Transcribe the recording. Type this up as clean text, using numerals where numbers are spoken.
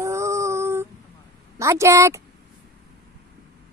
Maciek!